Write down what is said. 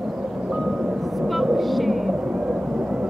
Spokeshave.